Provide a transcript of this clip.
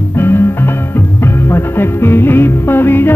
പച്ചക്കിളി പവിഴ.